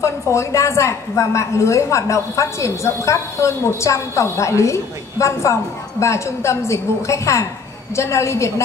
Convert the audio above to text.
Phân phối đa dạng và mạng lưới hoạt động phát triển rộng khắp hơn 100 tổng đại lý, văn phòng và trung tâm dịch vụ khách hàng. Generali Việt Nam.